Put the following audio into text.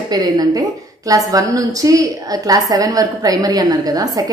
చెప్పేది ఏంటంటే క్లాస్ 1 నుంచి క్లాస్ 7 వరకు ప్రైమరీ అన్నారు కదా.